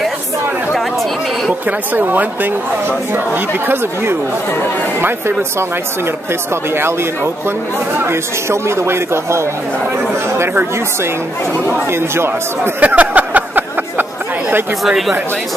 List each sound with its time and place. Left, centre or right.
2.0 s speech: right
3.6 s speech: right
8.0 s speech: right
12.8 s a sound: right
14.9 s speech: centre